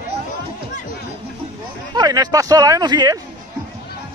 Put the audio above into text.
Aí, nós passou lá e eu não vi ele.